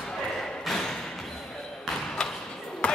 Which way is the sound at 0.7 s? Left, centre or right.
Centre.